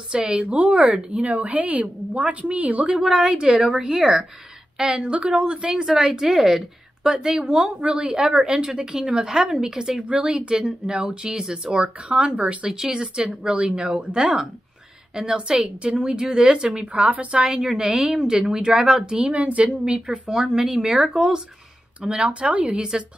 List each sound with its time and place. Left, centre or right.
0.1 s a woman's voice: right
3.1 s a woman's voice: centre
5.1 s speech: right
6.0 s a woman's voice: centre; by 12.7 s right
12.7 s a woman's voice: centre
16.8 s a woman's voice: right
17.5 s a woman's voice: centre
19.3 s a woman's voice: right
20.2 s a woman's voice: centre
22.0 s speech: right